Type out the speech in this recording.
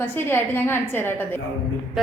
ശരിയായിട്ട് ഞാൻ കാണിച്ചു തരാം കേട്ടോ.